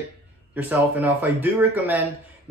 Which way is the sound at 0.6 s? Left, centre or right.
Centre.